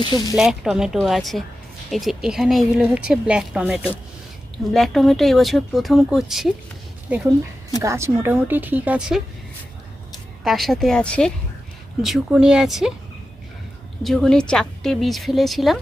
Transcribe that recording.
কিছু black tomato আছে। এই যে এখানে এগুলো হচ্ছে black tomato. Black tomato এবছর প্রথম করছি। দেখুন গাছ মোটামুটি ঠিক আছে। তার সাথে আছে ঝুঁকুনি আছে, ঝুঁকুনির 4টে বীজ ফেলেছিলাম।